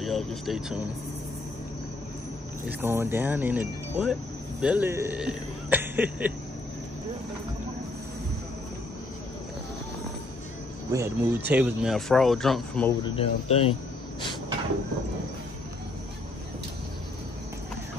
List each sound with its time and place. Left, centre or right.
0.0 s speech: centre
2.8 s speech: centre
10.9 s speech: centre
13.0 s speech: centre